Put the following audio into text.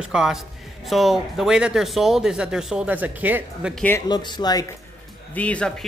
Cost. So the way that they're sold is that they're sold as a kit. The kit looks like these up here.